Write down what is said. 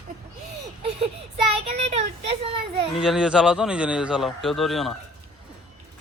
Cycle এটা উঠতেছে না যে। নিজে নিজে চালাও তো, নিজে নিজে চালাও, কেউ দৌড়িও না।